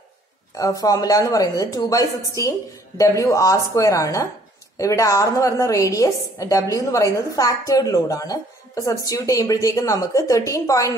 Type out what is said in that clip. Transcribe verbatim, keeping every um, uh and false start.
Formula എന്ന് പറയുന്നത് two by sixteen W R square ആണ്. ഇവിടെ ആർ എന്ന് പറയുന്ന റേഡിയസ്, ഡബ്ല്യു എന്ന് പറയുന്നത് ഫാക്ടേർഡ് ലോഡ് ആണ്. അപ്പൊ സബ്സ്റ്റിറ്റ്യൂട്ട് ചെയ്യുമ്പോഴത്തേക്കും നമുക്ക് തേർട്ടീൻ പോയിന്റ്.